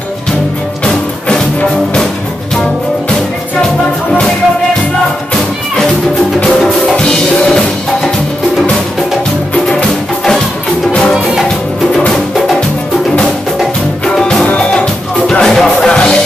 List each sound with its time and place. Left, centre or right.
7.0 s music: centre
9.7 s music: centre
12.1 s music: centre
14.0 s music: centre
15.4 s music: centre